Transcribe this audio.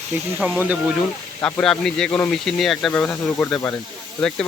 Machine সম্বন্ধে বুঝুন, তারপরে আপনি যে কোনো মেশিন নিয়ে একটা ব্যবসা শুরু করতে পারেন। তো দেখতে।